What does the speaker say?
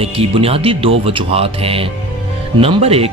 की बुनियादी दो वजूहात हैं। नंबर 1।